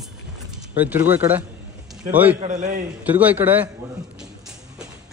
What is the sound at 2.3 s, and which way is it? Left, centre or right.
Speech, right.